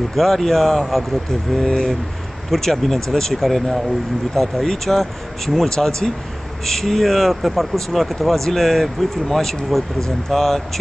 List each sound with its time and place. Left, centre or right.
0.1 s speech: centre